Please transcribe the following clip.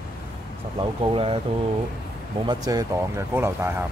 10樓高咧都冇乜遮擋嘅，高樓大廈。